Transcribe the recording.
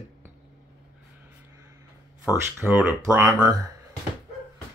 First coat of primer.